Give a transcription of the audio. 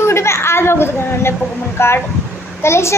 Video में आज मैं आपको दिखाने Pokemon card collection.